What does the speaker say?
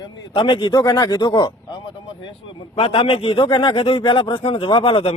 તમે કીધું કે ના કીધું કહો. આમાં તમારે હેસું. પણ તમે કીધું કે ના કીધું એ પેલા પ્રશ્નનો જવાબ આલો તમે.